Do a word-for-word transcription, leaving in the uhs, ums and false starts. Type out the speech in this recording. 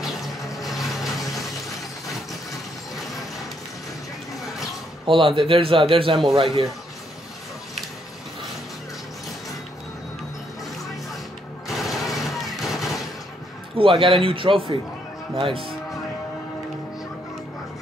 Hold on, there's uh, there's ammo right here. Ooh, I got a new trophy. Nice.